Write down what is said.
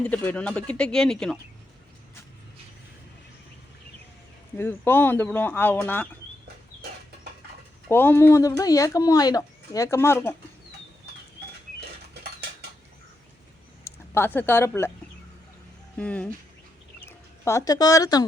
பயந்துட்டு போயிடும். நம்ம கிட்டக்கே நிற்கணும். இது கோவம் வந்துவிடும். ஆகுனா கோவமும் வந்துவிடும், ஏக்கமும் ஆகிடும். ஏக்கமாக இருக்கும். பாசக்கார பிள்ளை. பாசக்கார தங்கம்.